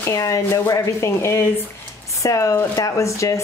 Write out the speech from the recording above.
and know where everything is. So that was just